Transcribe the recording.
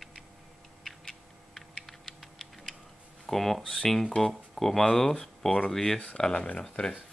Como 5,2 por 10 a la menos 3.